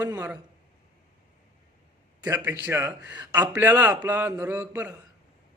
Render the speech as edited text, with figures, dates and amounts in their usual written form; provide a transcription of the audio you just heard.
मारा. त्यापेक्षा आपल्याला आपला नरक बरा.